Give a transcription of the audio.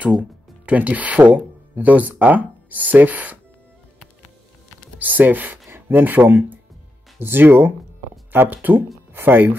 to 24, those are safe. Then from 0 up to 5.